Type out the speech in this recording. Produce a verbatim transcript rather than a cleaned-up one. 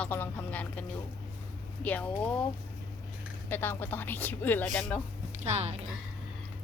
เรากำลังทำงานกันอยู่ เดี๋ยว ไปตามกันต่อในคลิปอื่นแล้วกันเนาะ ใช่